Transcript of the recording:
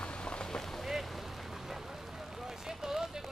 912.